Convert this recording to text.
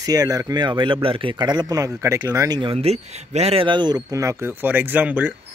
எல்லாருக்குமே அவைலபிளாக இருக்குது. கடலை புண்ணாக்கு கிடைக்கலனா நீங்கள் வந்து வேறு ஏதாவது ஒரு புண்ணாக்கு, ஃபார் எக்ஸாம்பிள்.